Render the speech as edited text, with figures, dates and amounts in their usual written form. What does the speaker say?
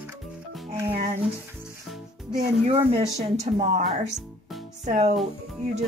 And then your mission to Mars. So you just